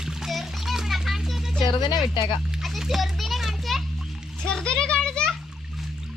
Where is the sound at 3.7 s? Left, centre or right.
Centre.